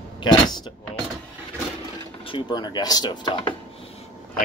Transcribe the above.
gas, well, two burner gas stove top. I